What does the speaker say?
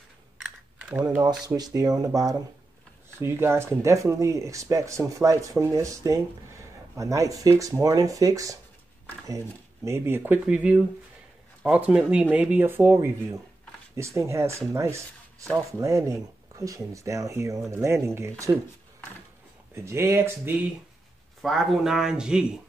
On and off switch there on the bottom. So you guys can definitely expect some flights from this thing. A night fix, morning fix, and maybe a quick review. Ultimately, maybe a full review. This thing has some nice soft landing cushions down here on the landing gear too. The JXD 509G.